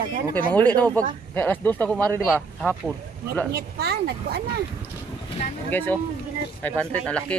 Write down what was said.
Okay, manguli na mo pag kay alas 2 na ko mari, di ba? Sa hapon. Wala. Ngit pa, nagkuan na. Ayan, guys, oh. 500 ang laki.